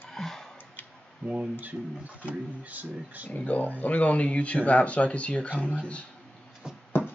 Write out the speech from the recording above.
1, 2, 3, 6. Let me go on the YouTube app so I can see your comments.